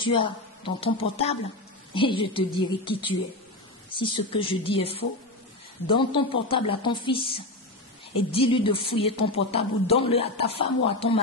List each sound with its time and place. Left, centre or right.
0.0 s speech: centre